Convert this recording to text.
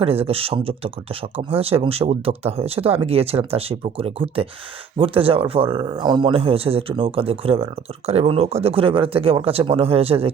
নিজেকে সংযুক্ত করতে সক্ষম হয়েছে এবং সে উদ্যোক্তা হয়েছে। তো আমি গিয়েছিলাম তার সেই পুকুরে ঘুরতে। ঘুরতে যাওয়ার পর আমার মনে হয়েছে যে একটু নৌকা দিয়ে ঘুরে বেড়ানো দরকার এবং নৌকা দিয়ে ঘুরে বেড়াতে গিয়ে আমার কাছে মনে হয়েছে যে।